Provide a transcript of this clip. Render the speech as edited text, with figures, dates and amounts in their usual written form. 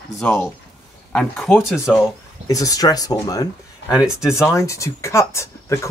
And cortisol is a stress hormone, and it's designed to cut the